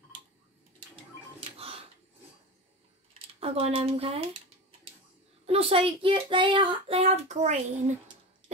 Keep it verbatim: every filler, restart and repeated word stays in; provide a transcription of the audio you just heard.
I got an M K. And also, yeah, they are, they have green.